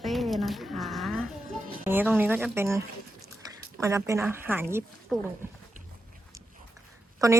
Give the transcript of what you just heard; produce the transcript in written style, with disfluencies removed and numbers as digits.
เฟ่นะคะ นี้ตรงนี้ก็จะเป็น เหมือนจะเป็นอาหารญี่ปุ่น ตรงนี้